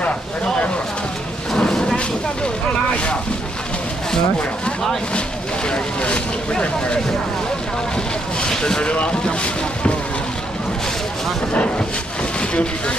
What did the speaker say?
来。